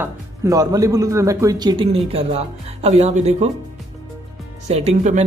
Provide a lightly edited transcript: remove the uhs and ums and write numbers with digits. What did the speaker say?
Normally बोलूँ तो मैं कोई चीटिंग नहीं कर रहा। अब यहाँ पे देखो सेटिंग पे मैंने।